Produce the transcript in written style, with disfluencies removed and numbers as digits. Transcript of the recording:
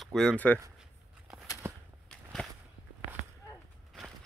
Cuídense.